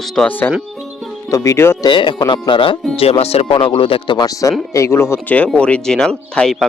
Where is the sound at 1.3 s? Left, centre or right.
Left.